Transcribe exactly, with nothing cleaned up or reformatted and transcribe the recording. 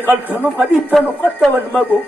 Kaltano kadita no katawan mago.